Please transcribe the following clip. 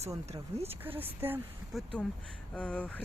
Сон травичка росте, потім.